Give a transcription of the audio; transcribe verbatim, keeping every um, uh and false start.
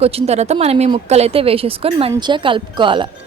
వచ్చిన తర్వాత మనం ఈ ముక్కలు అయితే వేసేసుకొని మంచిగా కలుపుకోవాలి.